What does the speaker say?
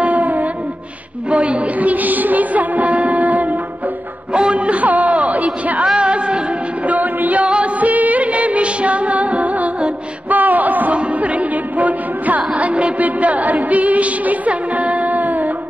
وای خیش می‌زنن. اون‌هایی که از این دنیا سیر نمی‌شن، با سفره پر طعنه به درویش می‌زنن.